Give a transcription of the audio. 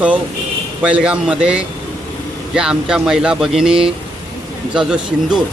पहलगाममध्ये ज्या आमच्या महिला भगिनींचा जो सिंदूर.